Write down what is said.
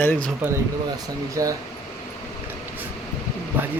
Direct झोपायला. इकडे बघा, सनीच्या भाजी.